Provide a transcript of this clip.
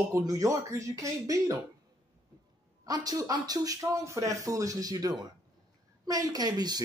Local New Yorkers, you can't beat them. I'm too strong for that foolishness you're doing. Man, you can't be serious.